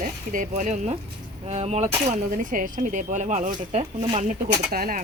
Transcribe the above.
ഇതേപോലെ ഒന്ന് മുളച്ച് വന്നതിന് ശേഷം ഇതേപോലെ വളമിട്ടിട്ട് ഒന്ന് മണ്ണിട്ട് കൊടുത്താലാണ്.